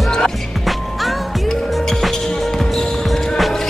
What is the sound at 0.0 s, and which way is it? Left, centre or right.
Music, centre.